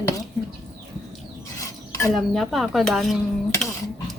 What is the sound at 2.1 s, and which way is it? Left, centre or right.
Speech, centre.